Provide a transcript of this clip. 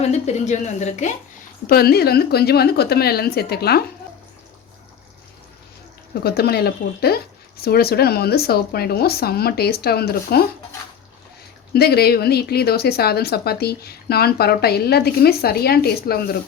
வந்து பிரிஞ்சு வந்து வந்திருக்கு. இப்போ வந்து இதில் வந்து கொஞ்சமாக வந்து கொத்தமல்லி இலைன்னு சேர்த்துக்கலாம். இப்போ கொத்தமல்லி இலை போட்டு சுட சுட நம்ம வந்து சர்வ் பண்ணிவிடுவோம். செம்ம டேஸ்ட்டாக வந்துருக்கும். இந்த கிரேவி வந்து இட்லி, தோசை, சாதம், சப்பாத்தி, நான், பரோட்டா எல்லாத்துக்குமே சரியான டேஸ்ட்டில் வந்துருக்கும்.